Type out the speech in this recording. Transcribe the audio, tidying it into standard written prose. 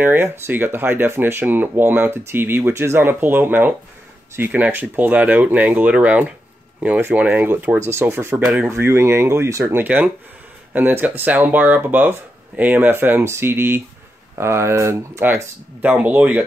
Area. So you got the high definition wall mounted TV, which is on a pull out mount. So you can actually pull that out and angle it around. You know, if you want to angle it towards the sofa for better viewing angle, you certainly can. And then it's got the sound bar up above, AM, FM, CD. Down below you got